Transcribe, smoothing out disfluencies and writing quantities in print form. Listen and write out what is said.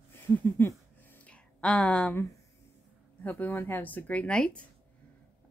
Hope everyone has a great night.